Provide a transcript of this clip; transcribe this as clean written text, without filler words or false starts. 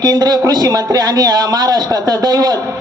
केंद्रीय कृषी मंत्री आणि महाराष्ट्राचं दैवत.